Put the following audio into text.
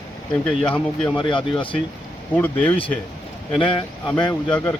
કેમ કે યાહામોગી અમારી આદિવાસી કુળ દેવી છે, એને અમે ઉજાગર.